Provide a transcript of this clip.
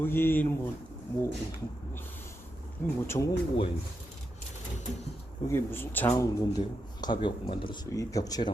여기는 뭐 전공구가 있네. 여기 무슨 장 뭔데요? 가벽 만들었어요. 이 벽체랑.